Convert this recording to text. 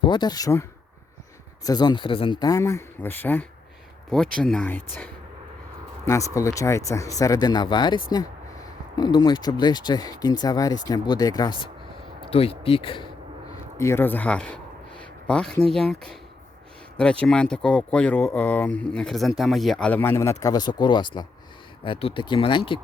Господар, що сезон хризантеми лише починається. У нас виходить середина вересня. Ну, думаю, що ближче кінця вересня буде якраз той пік і розгар. Пахне як. До речі, в мене такого кольору хризантема є, але в мене вона така високоросла. Тут такі маленькі.